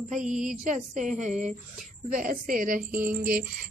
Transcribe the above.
भाई जैसे हैं वैसे रहेंगे।